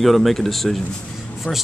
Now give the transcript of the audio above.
You go to make a decision. First.